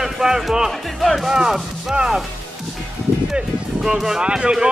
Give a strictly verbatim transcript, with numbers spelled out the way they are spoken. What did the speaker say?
Five more. Five, five, six. Go on, go on. That's it, go.